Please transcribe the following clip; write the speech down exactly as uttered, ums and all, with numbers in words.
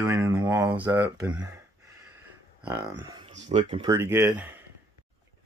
And the walls up, and um, it's looking pretty good.